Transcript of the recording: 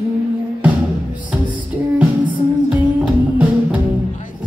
Sister in some video games.